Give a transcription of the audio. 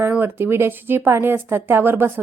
वरती विड्याची जी पाने असतात त्यावर बसवतात.